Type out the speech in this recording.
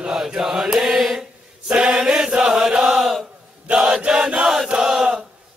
जाने सैन ज़हरा दा जनाजा।